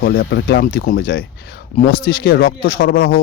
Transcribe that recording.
ফলে আপনার ক্লান্তি কমে যায়, মস্তিষ্কে রক্ত সরবরাহ।